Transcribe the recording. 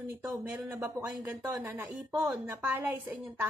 Nito. Meron na ba po kayong ganito na naipon, na palay sa inyong tahanan?